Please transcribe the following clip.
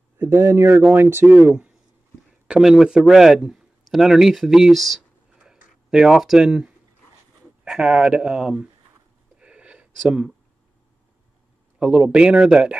Then you're going to come in with the red, and underneath these, they often had a little banner that